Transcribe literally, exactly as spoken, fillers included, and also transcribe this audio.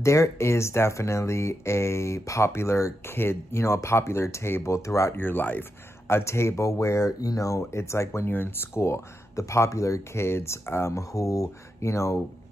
There is definitely a popular kid, you know, a popular table throughout your life. A table where, you know, it's like when you're in school, the popular kids um, who, you know,